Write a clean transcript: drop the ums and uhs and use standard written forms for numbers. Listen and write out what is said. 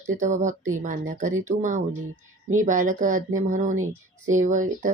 तव भक्ती मान्य करी तू माऊली. मी बालक अज्ञ म्हणोनी सेवित.